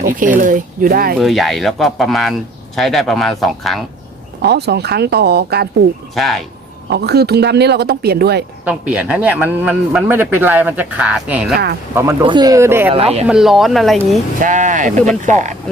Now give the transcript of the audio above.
โอเคเลยอยู่ได้ เบอร์ใหญ่แล้วก็ประมาณใช้ได้ประมาณ2 ครั้ง อ๋อ2 ครั้งต่อการปลูก ใช่ อ๋อก็คือถุงดำนี่เราก็ต้องเปลี่ยนด้วย ต้องเปลี่ยนฮะเนี่ยมันไม่ได้เป็นไรมันจะขาดไงเห็นไหม ค่ะ พอมันโดน ก็คือแดดเนาะ อะไรอะ มันร้อนอะไรอย่างนี้ ใช่ ก็คือมันเปราะ จะขาด